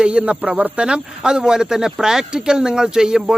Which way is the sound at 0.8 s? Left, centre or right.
Centre.